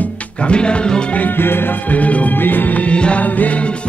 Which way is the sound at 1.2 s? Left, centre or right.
Left.